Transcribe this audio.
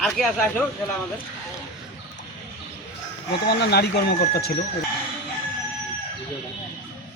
আর কি আছে? আসো তাহলে আমাদের। বর্তমানে নারী কর্মকর্তা ছিল।